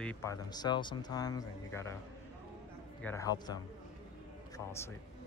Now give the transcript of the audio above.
By themselves sometimes, and you gotta help them fall asleep.